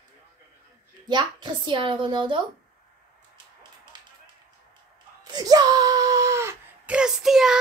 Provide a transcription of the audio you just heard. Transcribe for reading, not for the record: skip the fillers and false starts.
Ja, Cristiano Ronaldo. Ja! Cristiano!